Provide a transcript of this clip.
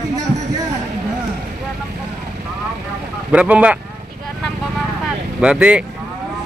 Berapa, Mbak? 36,4. Berarti.